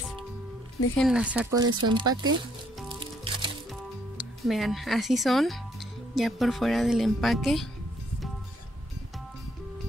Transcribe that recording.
Déjenla saco de su empaque. Vean, así son, ya por fuera del empaque.